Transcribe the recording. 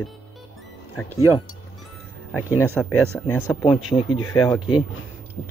Aqui, ó. Aqui nessa peça, nessa pontinha aqui de ferro aqui.